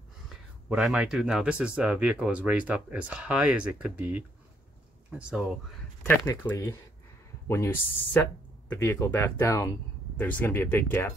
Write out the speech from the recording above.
What I might do now, this is vehicle is raised up as high as it could be. So technically, when you set the vehicle back down, there's going to be a big gap.